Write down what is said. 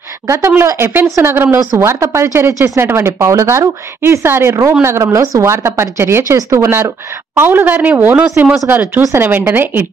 గతంలో ఎఫెసు నగరంలో సువార్త పరిచర్య చేసినటువంటి పౌలు గారు ఈసారి రోమ్ నగరంలో సువార్త పరిచర్య చేస్తూ ఉన్నారు. పౌలు గారిని ఓనోసిమోస్ గారు చూసిన వెంటనే.